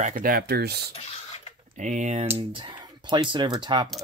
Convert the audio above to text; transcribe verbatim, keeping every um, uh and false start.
Rack adapters and place it over top.